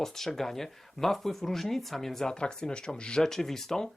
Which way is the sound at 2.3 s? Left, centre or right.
Left.